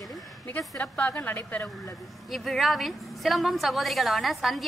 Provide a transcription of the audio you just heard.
மிக சிறப்பாக நடைபெற உள்ளது. இவ்விழாவில் சிலம்பம் சகோதரிகளான சந்தியா.